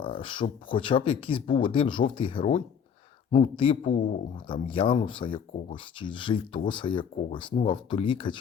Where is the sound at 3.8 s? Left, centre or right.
Left.